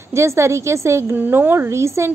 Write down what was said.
जिस तरीके से नो रिसेंट।